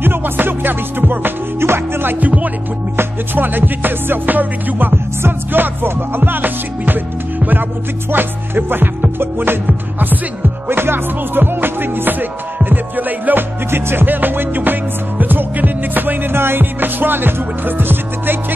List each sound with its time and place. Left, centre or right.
0.0 s music: right
2.1 s music: right
10.7 s music: right